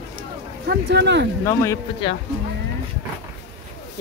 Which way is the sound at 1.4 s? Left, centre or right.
Centre.